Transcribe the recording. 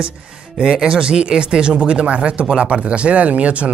Eso sí, este es un poquito más recto por la parte trasera, el Mi 8